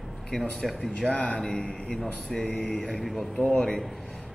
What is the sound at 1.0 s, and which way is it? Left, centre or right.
A man's voice, left.